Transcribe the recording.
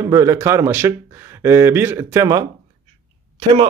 Böyle karmaşık bir tema. Tema.